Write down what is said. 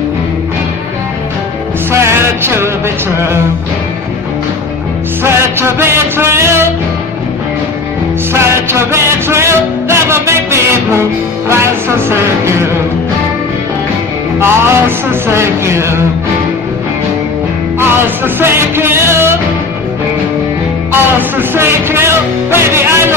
Said to be true. Said to be true. Said to be true. Never make me blue. Why so sick you? Also sick you. Also sick you. Also sick you. Baby, I